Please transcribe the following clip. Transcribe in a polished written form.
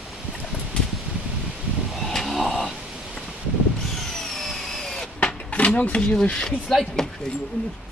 Nirgendwo diese scheiß Leiter hingestellt.